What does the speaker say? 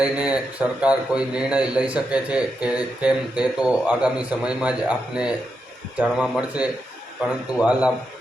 લઈને સરકાર કોઈ નિર્ણય લઈ શકે છે કે કેમ તે તો આગામી સમયમાં જ આપને જાણવા મળશે, પરંતુ હાલ.